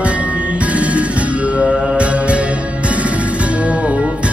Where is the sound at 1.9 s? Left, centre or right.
Right.